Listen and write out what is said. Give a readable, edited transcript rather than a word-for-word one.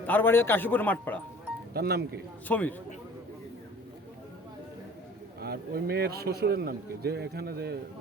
তার বাড়ি কাশীপুর মাঠপাড়া। তার নাম কি? সমীর। আর ওই মেয়ের শ্বশুরের নাম কি, যে এখানে যে?